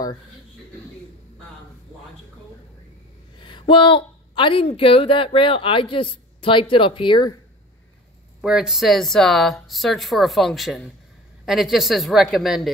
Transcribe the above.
Should it be logical? Well, I didn't go that route. I just typed it up here where it says search for a function. And it just says recommended.